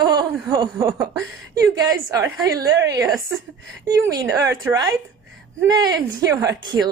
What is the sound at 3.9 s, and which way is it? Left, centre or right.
Speech, centre.